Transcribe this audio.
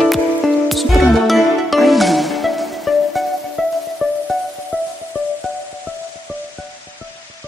Superball ID.